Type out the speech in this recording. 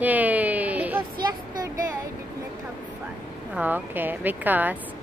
Yay! Because yesterday I did not have fun. Okay, because?